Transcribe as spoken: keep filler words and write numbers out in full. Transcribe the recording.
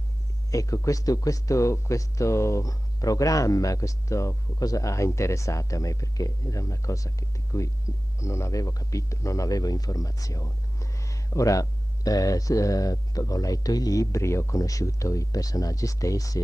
Ecco, questo, questo, questo programma, questa cosa ha interessato a me perché era una cosa che, di cui non avevo capito, non avevo informazione. Ora, eh, eh, ho letto i libri, ho conosciuto i personaggi stessi.